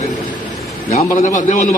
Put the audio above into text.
ഞാൻ പറഞ്ഞപ്പോൾ അദ്ദേഹം ഒന്ന്.